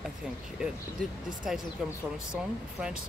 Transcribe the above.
I think. Did this title come from a song, French